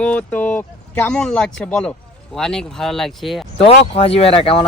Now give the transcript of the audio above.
তো কেমন লাগছে বলো? অনেক ভালো লাগছে। তো খোয়াজি ভাইরা কেমন?